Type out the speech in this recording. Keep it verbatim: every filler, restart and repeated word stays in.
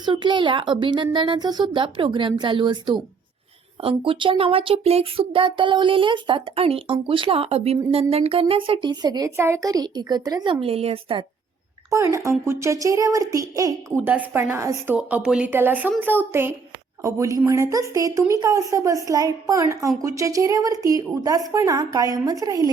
सुटलेल्या अभिनंदनाचा सुद्धा प्रोग्राम चालू असतो. अंकुशच्या नावाचे फ्लेक्स सुद्धा आता लावलेले असतात आणि अंकुशला अभिनंदन करण्यासाठी सगळे चाळकरी एकत्र जमलेले असतात. पण अंकुशच्या चेहऱ्यावरती एक उदासपणा असतो. अबोली त्याला समजावते. अबोली म्हणत असते, तुम्ही का असं बसलाय? पण अंकुशच्या चेहऱ्यावरती उदासपणा कायमच राहिले.